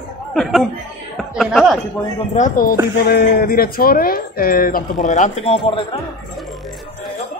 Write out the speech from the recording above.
Y nada, aquí podéis encontrar todo tipo de directores, tanto por delante como por detrás.